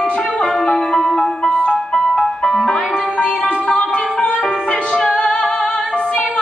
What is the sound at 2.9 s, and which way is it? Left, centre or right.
Music, left.